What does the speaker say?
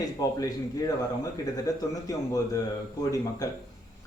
Population கீழே வரவங்க கிட்டத்தட்ட 99 கோடி மக்கள்.